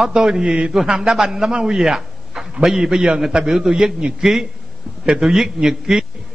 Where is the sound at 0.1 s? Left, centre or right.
Right.